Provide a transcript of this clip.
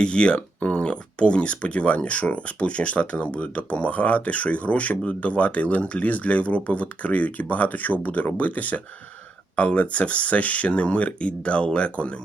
Є повні сподівання, що Сполучені Штати нам будуть допомагати, що і гроші будуть давати, і ленд-ліз для Європи відкриють, і багато чого буде робитися, але це все ще не мир і далеко не.